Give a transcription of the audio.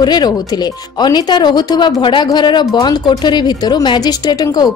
ରହୁଥିଲେ। ଅନିତା ରହୁଥିବା ଭଡ଼ା ଘରର ବନ୍ଦ କୋଠରୀ ଭିତରୁ ମ୍ୟାଜିଷ୍ଟ୍ରେଟଙ୍କ।